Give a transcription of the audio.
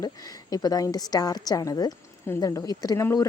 ഇപ്പോൾ അതിന്റെ സ്റ്റാർച്ചാണിത്. എന്തുണ്ടോ ഇത്രയും നമ്മൾ.